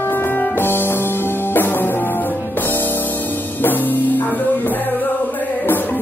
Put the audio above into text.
I know you had another man.